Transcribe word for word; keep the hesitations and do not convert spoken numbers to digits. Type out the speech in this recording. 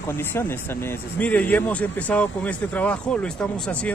Condiciones también en ese sentido. Mire, ya hemos empezado con este trabajo, lo estamos haciendo.